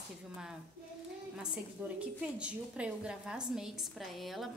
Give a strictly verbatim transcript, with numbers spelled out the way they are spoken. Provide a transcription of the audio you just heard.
Teve uma, uma seguidora que pediu pra eu gravar as makes pra ela.